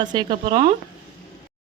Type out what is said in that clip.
சேர்க்க போகிறோம்.